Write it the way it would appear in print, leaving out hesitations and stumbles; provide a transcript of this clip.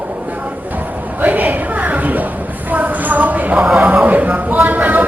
เฮ้ยเหม็นหรือเปล่า คนเขาเหม็น คนเขา